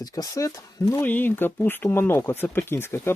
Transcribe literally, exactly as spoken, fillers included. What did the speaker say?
Касет. Ну і капусту Маноко. Це пекінська.